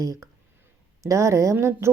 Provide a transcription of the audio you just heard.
Даремно.